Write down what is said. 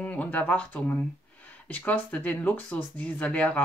Und Erwartungen. Ich koste den Luxus dieser Lehrer.